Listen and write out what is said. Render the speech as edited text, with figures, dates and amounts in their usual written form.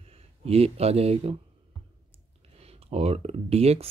ये आ जाएगा और dx।